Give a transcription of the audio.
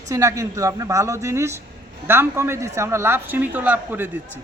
না কিন্তু আপনি ভালো জিনিস দাম কমে দিচ্ছি, আমরা লাভ সীমিত লাভ করে দিচ্ছি।